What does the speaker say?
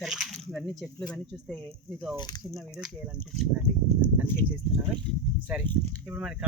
సరే, ఇవన్నీ చెట్లు ఇవన్నీ చూస్తే మీతో చిన్న వీడియో చేయాలనిపించిందండి, అందుకే చేస్తున్నాను. సరే, ఇప్పుడు మన.